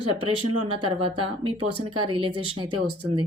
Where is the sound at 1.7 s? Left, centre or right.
Right.